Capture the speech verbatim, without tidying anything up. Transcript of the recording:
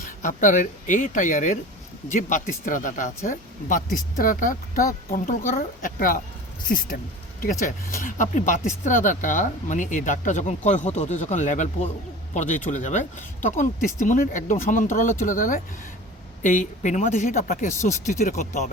আপনার এই টায়ারের যে বাতিস্ত্রাদাটা আছে, বাতিস্ত্রাটা কন্ট্রোল করার একটা সিস্টেম, ঠিক আছে? আপনি বাতিস্ত্রাদাটা মানে এই দাগটা যখন ক্ষয় হতে হতে যখন লেভেল পর্যায়ে চলে যাবে, তখন তেস্তিমনির একদম সমান্তরালে চলে যাবে, এই পেনুমাতিসিটা আপনাকে সুস্থিতির করতে হবে।